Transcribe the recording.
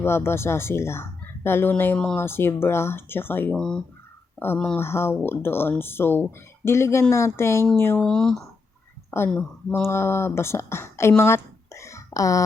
Nababasa sila. Lalo na yung mga zebra tsaka yung mga hawo doon. So, diligan natin yung mga basa, ay mga